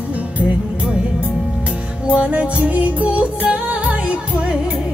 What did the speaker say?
电话，原来一句再会。